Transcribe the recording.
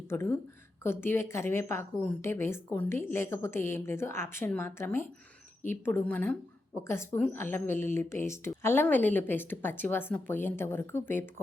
ఇప్పుడు కొద్దిగా కరివేపాకు ఉంటే వేసుకోండి, లేకపోతే ఏం లేదు, ఆప్షన్ మాత్రమే. ఇప్పుడు మనం ఒక స్పూన్ అల్లం వెల్లుల్లి పేస్ట్ పచ్చివాసన పోయేంత వరకు వేపుకోవాలి.